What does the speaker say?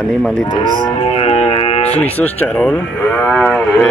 Animalitos suizos charol.